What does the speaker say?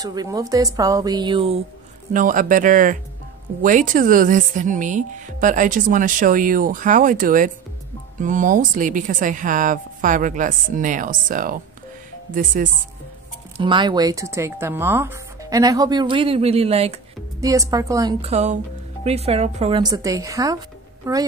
To remove this, probably you know a better way to do this than me, but I just want to show you how I do it, mostly because I have fiberglass nails. So this is my way to take them off. And I hope you really, really like the Sparkle & Co. referral programs that they have. All right,